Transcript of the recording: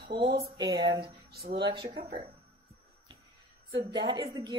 Holes and just a little extra comfort. So that is the gear.